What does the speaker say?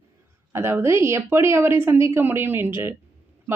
அதாவது எப்படி அவரை சந்திக்க முடியும் என்று.